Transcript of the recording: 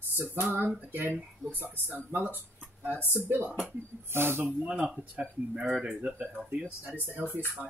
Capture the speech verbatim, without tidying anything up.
Savan, again, looks like a stunned mullet. Uh, Sibylla. Uh, the one up attacking Merida, is that the healthiest? That is the healthiest by